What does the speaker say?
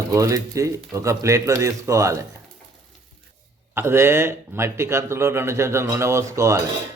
గోలిచ్చి ఒక ప్లేట్లో తీసుకోవాలి. అదే మట్టి కంతులో 2 చెంచాలు నూనె పోసుకోవాలి.